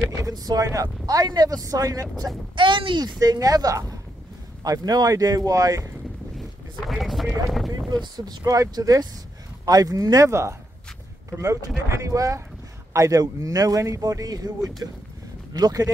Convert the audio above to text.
Even sign up. I never sign up to anything ever. I've no idea why. Is it nearly 300 people have subscribed to this? I've never promoted it anywhere. I don't know anybody who would look at it.